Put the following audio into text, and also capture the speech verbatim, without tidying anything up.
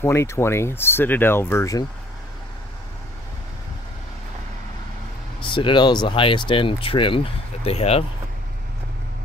twenty twenty Citadel version. Citadel is the highest end trim that they have.